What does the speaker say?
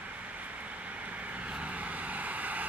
(no speech)